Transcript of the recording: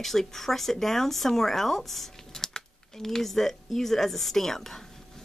Actually press it down somewhere else and use it as a stamp.